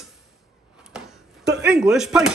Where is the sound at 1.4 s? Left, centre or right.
Right.